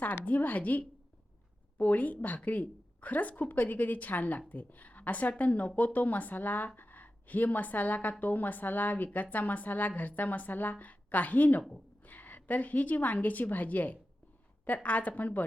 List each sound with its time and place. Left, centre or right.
0.3 s a woman's voice: left